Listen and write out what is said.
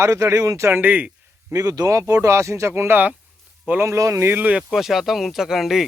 ఆరుతడి ఉంచండి. మీకు దోమపోటు ఆశించకుండా పొలంలో నీళ్లు ఎక్కువ శాతం ఉంచకండి.